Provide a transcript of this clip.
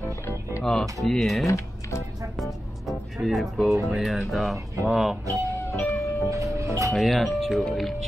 အာပြီးရင်ရွှေပုံငရံသားဝေါငရံချိုအိတ်။